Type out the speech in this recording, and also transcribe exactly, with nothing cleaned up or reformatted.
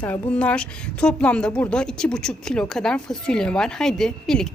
Bunlar toplamda burada iki buçuk kilo kadar fasulye var. Haydi birlikte.